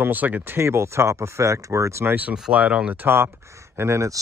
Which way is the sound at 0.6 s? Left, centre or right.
Right.